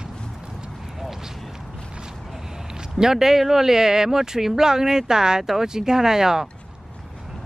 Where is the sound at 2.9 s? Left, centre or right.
Centre.